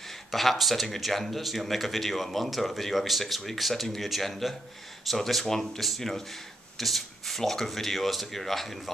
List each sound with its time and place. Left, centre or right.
0.3 s speech: centre